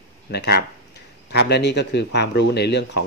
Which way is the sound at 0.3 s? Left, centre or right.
Left.